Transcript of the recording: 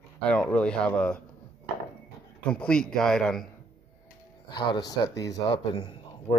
I don't really have a complete guide on how to set these up and where